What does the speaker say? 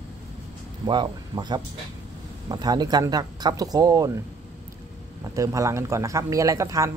ว้าวมาครับ มาทานด้วยกันครับทุกคน มาเติมพลังกันก่อนนะครับ มีอะไรก็ทาน